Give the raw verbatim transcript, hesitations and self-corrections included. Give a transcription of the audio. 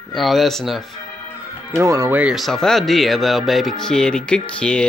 Oh, that's enough. You don't want to wear yourself out, do you, little baby kitty? Good kid.